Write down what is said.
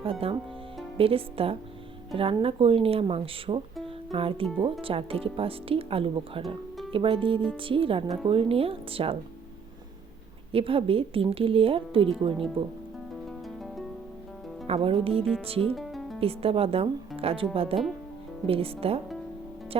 বাদাম, বেরেস্তা, রান্না করে নেওয়া মাংস আর দিব 4 থেকে 5টি আলু বোখারা। এবার দিয়ে দিচ্ছি রান্না করে নেওয়া চাল। এভাবে 3টি লেয়ার তৈরি করে নিব। আবারও দিয়ে দিচ্ছি পেস্তা বাদাম, কাজু বাদাম, বেরেস্তা।